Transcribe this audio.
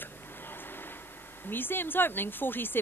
Museum's opening 47.